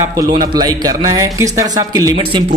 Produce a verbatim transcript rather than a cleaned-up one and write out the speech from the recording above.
आपको loan apply करना है, किस तरह से आपकी लिमिट्स इंप्रूव।